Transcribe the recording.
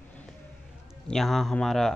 यहाँ हमारा।